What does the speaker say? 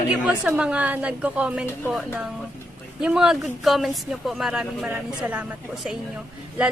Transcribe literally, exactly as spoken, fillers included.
Thank you po sa mga nagko-comment po ng yung mga good comments nyo po. Maraming maraming salamat po sa inyo. Lalo